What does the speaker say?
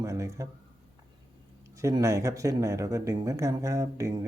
มาเลยครับ เส้นในครับเส้นในเราก็ดึงเหมือนกันครับ ดึง